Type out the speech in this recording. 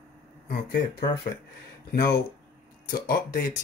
Okay, perfect. Now, to update